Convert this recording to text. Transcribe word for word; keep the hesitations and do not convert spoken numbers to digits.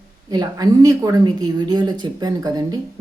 ఇలా అన్నీ కూడా మీకు ఈ వీడియోలో చెప్పాను కదండి.